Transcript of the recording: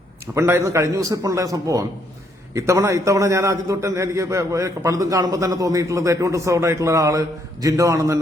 അപ്പം ഉണ്ടായിരുന്നു കഴിഞ്ഞ ദിവസം ഇപ്പം ഉണ്ടായ സംഭവം. ഇത്തവണ ഞാൻ ആദ്യം തൊട്ട് എനിക്ക് പലതും കാണുമ്പോൾ തന്നെ തോന്നിയിട്ടുള്ളത് ഏറ്റവും ഡിസേർവ്ഡ് ആയിട്ടുള്ള ഒരാൾ ജിൻഡോ ആണെന്ന് തന്നെ.